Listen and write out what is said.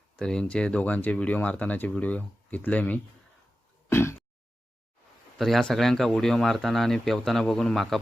तर यांचे दोघांचे व्हिडिओ मारतानाचे व्हिडिओ घेतले मी. तर ह्या सगळ्यांका उडिओ मारताना आणि पेवताना बघून माका.